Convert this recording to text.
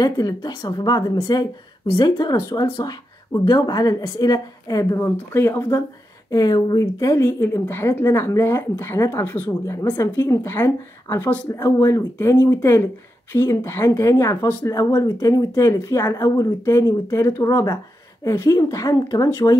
اللي بتحصل في بعض المسائل، وازاي تقرا السؤال صح وتجاوب على الأسئلة بمنطقية أفضل. وبالتالي الامتحانات اللي أنا عاملاها امتحانات على الفصول، يعني مثلا في امتحان على الفصل الأول والثاني والثالث، في امتحان تاني على الفصل الأول والثاني والثالث، في على الأول والثاني والثالث والرابع، في امتحان كمان شوية.